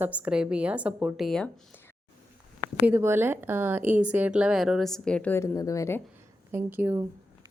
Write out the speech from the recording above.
Subscribe ചെയ്യുക, support ചെയ്യുക. അപ്പോൾ ഇതുപോലെ ഈസി ആയിട്ടുള്ള വേറൊരു റെസിപ്പി ആയിട്ട് വരുന്നത് വരെ thank you.